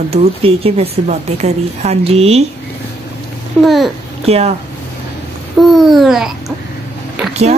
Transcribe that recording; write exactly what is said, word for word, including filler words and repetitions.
दूध पी के वैसे बातें करी। हाँ जी, क्या क्या?